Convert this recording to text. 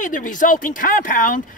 The resulting compound